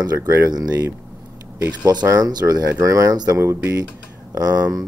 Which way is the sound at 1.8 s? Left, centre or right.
Right.